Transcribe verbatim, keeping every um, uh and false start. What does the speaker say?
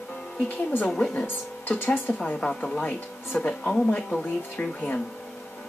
He came as a witness to testify about the light, so that all might believe through him.